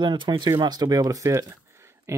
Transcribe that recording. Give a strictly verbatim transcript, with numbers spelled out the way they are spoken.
Than a twenty-two, you might still be able to fit.